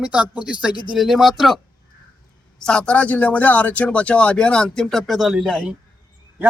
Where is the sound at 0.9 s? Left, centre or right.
Centre.